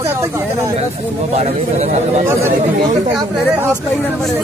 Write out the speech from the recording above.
कल सुबह 12 बजे सदर साहब से बात करवाई थी। मेरे पास का ही नंबर है।